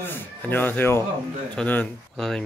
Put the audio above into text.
안녕하세요. 저는 바나나입니다.